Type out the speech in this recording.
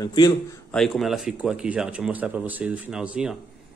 Tranquilo? Aí como ela ficou aqui já, deixa eu mostrar pra vocês o finalzinho, ó.